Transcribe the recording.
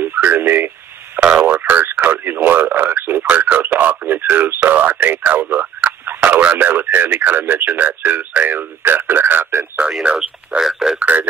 Recruited me when first coach. He's the one, actually the first coach to offer me too. So I think that was when I met with him, he kind of mentioned that too, saying it was destined to happen. So, you know, like I said, it's crazy.